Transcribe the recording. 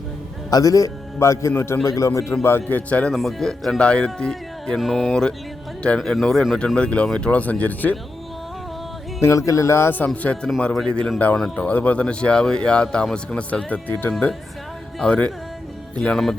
അതിൽ ബാക്കി 150 കിലോമീറ്ററും ബാക്കി വെച്ചാൽ നമുക്ക് 2800 800 850 കിലോമീറ്ററോളം സഞ്ചരിച്ച് നിങ്ങൾക്ക് എല്ലാ സംശയത്തിനും മറുപടി ഇതിലുണ്ടാവണം കേട്ടോ. അതുപോലെ തന്നെ ഷിയാബ് ആ താമസിക്കുന്ന സ്ഥലത്ത് എത്തിയിട്ടുണ്ട്. അവർ കല്യാണം.